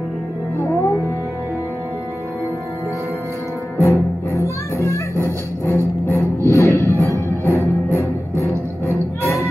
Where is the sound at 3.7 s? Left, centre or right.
Left.